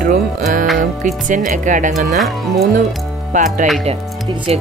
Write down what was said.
Room, kitchen ഒക്കെ അടങ്ങുന്ന 3 പാർട്ടായിട്ട് തിരിച്ചേക്കും.